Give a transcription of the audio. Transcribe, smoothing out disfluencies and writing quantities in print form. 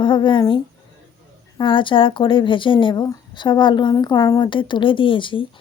ভাবে আমি নাড়াচাড়া করে ভেজে নেব। সব আলু আমি কড়ার মধ্যে তুলে দিয়েছি।